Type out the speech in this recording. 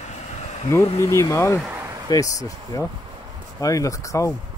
Nur minimal besser, ja. Eigentlich kaum.